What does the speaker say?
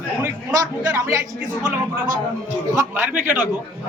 উনি ওনার মুখের আমি আইছি কিছু বলে বলে বাপ আমাকে মারবে কে ডাকো।